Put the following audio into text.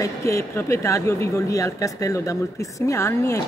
È proprietario, vivo lì al castello da moltissimi anni e